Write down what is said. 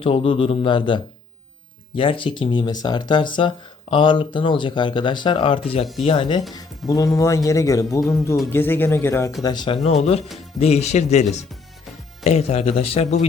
Olduğu durumlarda yer çekim ivmesi artarsa ağırlıkta ne olacak arkadaşlar? Artacaktı. Yani bulunulan yere göre, bulunduğu gezegene göre arkadaşlar ne olur? Değişir deriz. Evet arkadaşlar, bu